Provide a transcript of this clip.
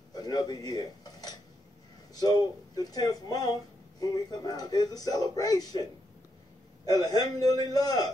Another year. So the 10th month, when we come out, is a celebration. Alhamdulillah.